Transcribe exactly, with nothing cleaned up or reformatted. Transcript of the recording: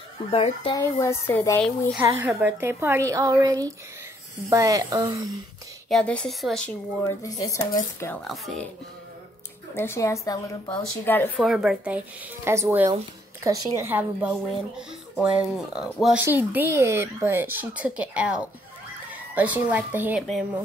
Birthday was today. We had her birthday party already. But, um, yeah, this is what she wore. This is her birthday girl outfit. Then she has that little bow. She got it for her birthday as well, because she didn't have a bow when, when uh, well, she did, but she took it out. But she liked the headband more.